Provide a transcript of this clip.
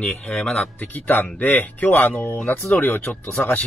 に、なってきたんで、今日は夏鳥をちょっと探し